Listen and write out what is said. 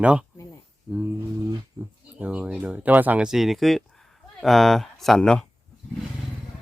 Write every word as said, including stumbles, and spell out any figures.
เนาะ แม่นแหละ อืม โดยโดยแต่ว่าสังกะสีนี่คือ อ่าสั่นเนาะ